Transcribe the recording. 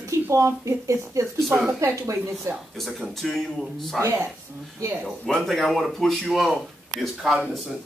Keep on, it's just keep on perpetuating itself. It's a continual cycle. Yes, yes. One thing I want to push you on is cognizant.